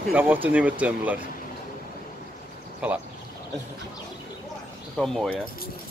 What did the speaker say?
Dat wordt de nieuwe tumbler. Voilà. Dat is wel mooi, hè?